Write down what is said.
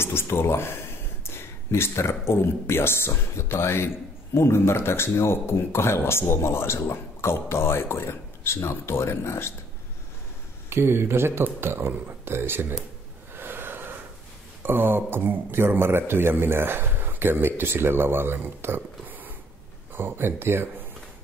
Tuolla Mr. Olympiassa, jota ei mun ymmärtääkseni ole kuin kahdella suomalaisella kautta aikojen. Sinä olet toinen näistä. Kyllä se totta on, että ei sinne ole, kun Jorma Räty ja minä kömmitty sille lavalle, mutta no, en tiedä.